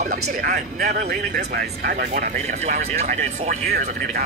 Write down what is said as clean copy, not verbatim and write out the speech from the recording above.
I'm never leaving this place. I learned more about painting in a few hours here than I did in 4 years of community college.